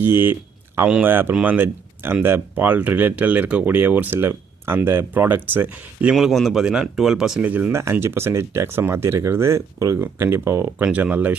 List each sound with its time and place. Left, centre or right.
0.0 s speech: right
6.1 s speech: centre
7.4 s speech: right
7.7 s speech: right
10.8 s speech: right